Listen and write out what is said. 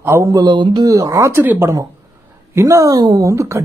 அவங்கள வந்து ஆச்சரியப்படணும். என்ன வந்து.